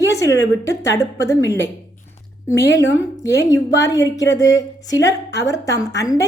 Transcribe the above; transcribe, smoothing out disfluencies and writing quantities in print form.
செயல்களை விட்டு தடுப்பதும் இல்லை. மேலும் ஏன் இவ்வாறு இருக்கிறது? சிலர் அவர் தம் அண்டை.